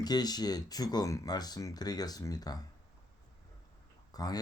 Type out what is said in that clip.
계시의 죽음 말씀드리겠습니다. 강해.